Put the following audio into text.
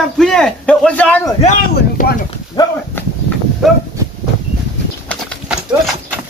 Phile, wenzani? Yewe mfana. Yewe.